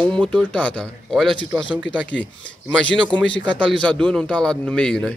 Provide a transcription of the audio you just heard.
O motor tá? Olha a situação que tá aqui. Imagina como esse catalisador não tá lá no meio, né?